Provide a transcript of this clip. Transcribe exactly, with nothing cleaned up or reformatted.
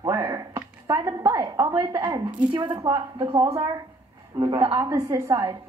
Where? By the butt, all the way at the end. You see where the claw the claws are? In the back. The opposite side.